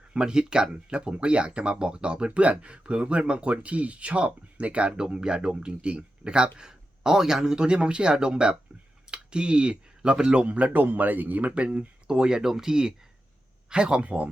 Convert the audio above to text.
มันฮิตกัน และผมก็อยากจะมาบอกต่อเพื่อนๆเผื่อเพื่อนๆบางคนที่ชอบในการดมยาดมจริง ๆ นะครับอ๋ออย่างหนึ่งตัวนี้มันไม่ใช่ยาดมแบบ ที่เราเป็นลมแล้วดมอะไรอย่างนี้ มันเป็นตัวยาดมที่ ให้ความหอม